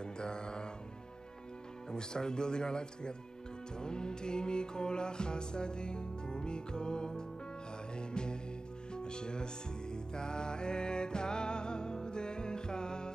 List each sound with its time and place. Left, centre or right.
0.0 s mantra: left
1.9 s speech: left
3.8 s music: left